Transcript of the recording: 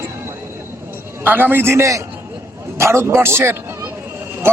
আগামী দিনে ভারতবর্ষের।